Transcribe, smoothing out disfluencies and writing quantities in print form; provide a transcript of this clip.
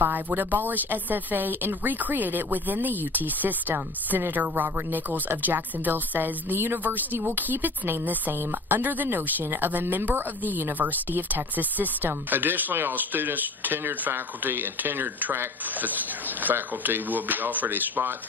5 would abolish SFA and recreate it within the UT system. Senator Robert Nichols of Jacksonville says the university will keep its name the same under the notion of a member of the University of Texas system. Additionally, all students, tenured faculty, and tenured track faculty will be offered a spot.